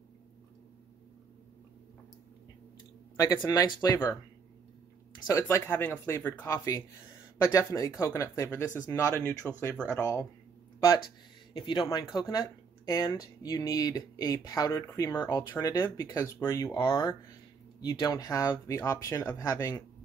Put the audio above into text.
Like, it's a nice flavor. So it's like having a flavored coffee, but definitely coconut flavor. This is not a neutral flavor at all. But if you don't mind coconut and you need a powdered creamer alternative because where you are, you don't have the option of having